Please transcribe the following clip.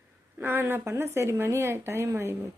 நான் என்ன பண்ணேன், சரி மணி டைம் ஆகி.